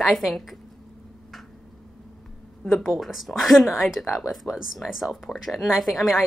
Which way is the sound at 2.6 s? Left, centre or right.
Centre.